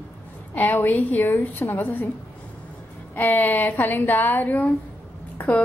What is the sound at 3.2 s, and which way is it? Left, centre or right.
A woman's voice, left.